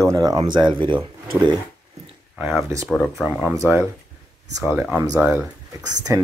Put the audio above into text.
Another Amsoil video. Today I have this product from Amsoil. It's called the Amsoil